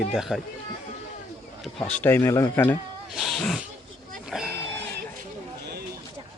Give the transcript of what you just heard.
দেখাই। তো first time এলাম এখানে।